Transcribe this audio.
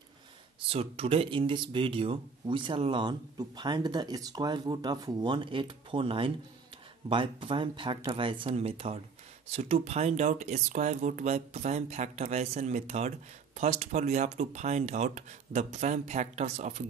So today in this video we shall learn to find the square root of 1849 by prime factorization method. So to find out square root by prime factorization method, first of all we have to find out the prime factors of